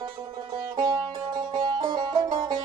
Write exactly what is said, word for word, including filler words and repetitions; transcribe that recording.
(no speech)